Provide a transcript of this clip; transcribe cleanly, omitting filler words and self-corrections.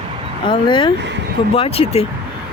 Але побачити.